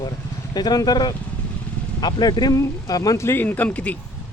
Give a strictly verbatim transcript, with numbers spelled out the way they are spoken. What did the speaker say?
त्याच्यानंतर आपले dream monthly income किती?